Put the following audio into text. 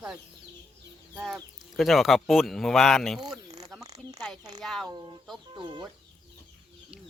ก็ ก็จะว่าข้าวปุ้นเมื่อวานนี่ ปุ้นแล้วก็มากินไก่เขย่าตบตูด